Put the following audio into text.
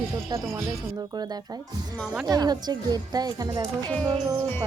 ভিতরটা তোমাদের সুন্দর করে দেখাই। এই হচ্ছে গেটটা, এখানে দেখো সুন্দর।